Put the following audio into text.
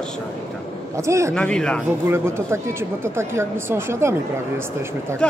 Warszawie, tak. A co jak Na Wilanów. W ogóle, bo to tak wiecie, bo to tak jakby sąsiadami prawie jesteśmy, tak.